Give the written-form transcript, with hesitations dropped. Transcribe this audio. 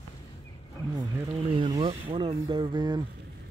I'm gonna head on in. Well, one of them dove in.